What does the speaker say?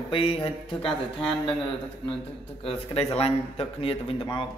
ពីហើយធ្វើការស្ថាននិងសេចក្តីស្រឡាញ់ទៅគ្នាទៅវិញទៅមក។